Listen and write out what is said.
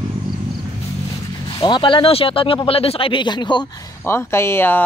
O nga pala no, shoutout nga po pala dun sa kaibigan ko. Oh, kay